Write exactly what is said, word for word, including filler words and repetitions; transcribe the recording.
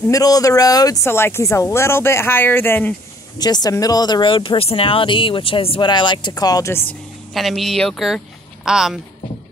Middle of the road, so like he's a little bit higher than just a middle of the road personality, which is what I like to call just kind of mediocre. Um,